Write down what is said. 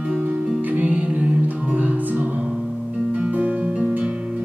귀를 돌아서.